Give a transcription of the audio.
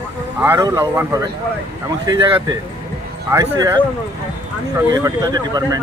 আরও লাভবান হবে এবং সেই জায়গাতে আইসিআর সঙ্গে হর্টিকালচার ডিপার্টমেন্ট।